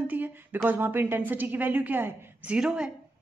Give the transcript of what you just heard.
बनती है, because वहां पे इंटेंसिटी की वैल्यू क्या है, जीरो है।